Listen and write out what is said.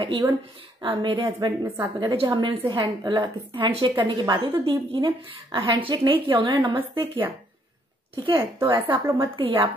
Even मेरे husband में साथ में कहते, जब हमने उनसे हैंडशेक करने की बात हुई तो दीप जी ने हैंडशेक नहीं किया, उन्होंने नमस्ते किया, ठीक है। तो ऐसा आप लोग मत कहिए, आप।